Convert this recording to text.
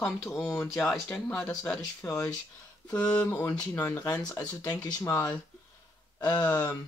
Kommt und ja, ich denke mal, das werde ich für euch filmen und die neuen Renns, also denke ich mal,